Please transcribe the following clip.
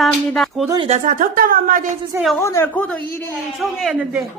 감사합니다. 고돌이다. 자, 덕담 한마디 해주세요. 오늘 고도 1인 총회했는데.